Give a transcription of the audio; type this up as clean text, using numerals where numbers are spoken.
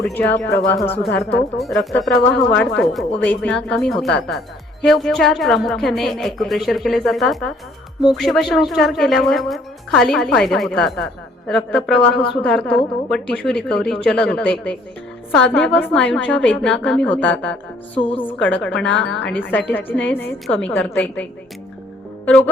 ऊर्जा प्रवाह सुधारतो, रक्तप्रवाह वाढतो व वेदना कमी होतात. हे उपचार प्रामुख्याने ॲक्युप्रेशर केले जातात. मोक्षिबशन उपचार केल्यावर खालील फायदे होतात. रक्तप्रवाह सुधारतो व टिश्यू रिकव्हरी जलद होते. सांधे व स्नायूंच्या वेदना कमी होतात. सूज, कडकपणा आणि स्टिफनेस कमी करते. रोग.